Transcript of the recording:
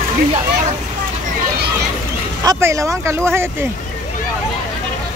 A peih lo ang ka lu hei a ti.